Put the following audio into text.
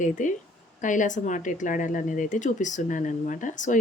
అయితే కైలాసం ఆట ఎట్లా ఆడాలి అనేది అయితే చూపిస్తున్నాను అనమాట. సో.